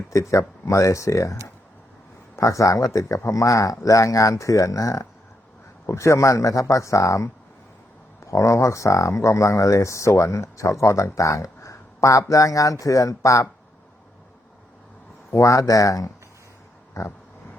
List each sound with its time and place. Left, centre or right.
0.1 s speech: left
15.4 s speech: left